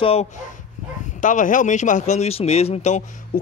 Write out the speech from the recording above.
Pessoal, tava realmente marcando isso mesmo. Então o